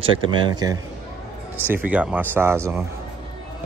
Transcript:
Check the mannequin to see if we got my size on.